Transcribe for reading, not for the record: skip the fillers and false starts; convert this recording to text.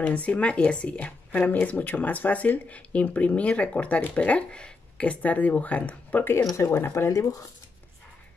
Encima y así ya. Para mí es mucho más fácil imprimir, recortar y pegar que estar dibujando, porque yo no soy buena para el dibujo.